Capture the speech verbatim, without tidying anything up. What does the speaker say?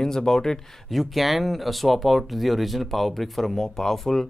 About it. You can uh, swap out the original power brick for a more powerful.